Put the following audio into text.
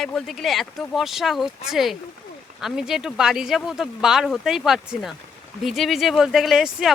বলতে গেলে এত বর্ষা হচ্ছে, আমি যে একটু বাড়ি যাব তো বার হতেই পারছি না, ভিজে ভিজে বলতে গেলে এসছি।